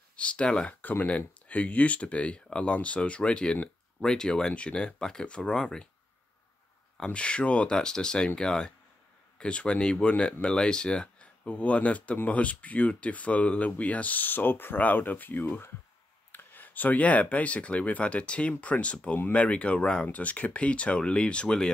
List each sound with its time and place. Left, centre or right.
0.1 s speech: centre
0.7 s speech: left; by 5.9 s centre
7.1 s speech: centre